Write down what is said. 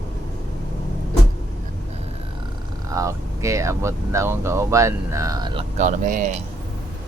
Okay, abot na akong kauban. Lakaw na mi.